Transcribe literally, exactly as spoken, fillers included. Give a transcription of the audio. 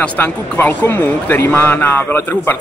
Na stánku Qualcommu, který má na veletrhu.